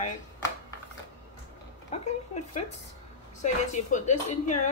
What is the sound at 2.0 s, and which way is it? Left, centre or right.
Speech, centre.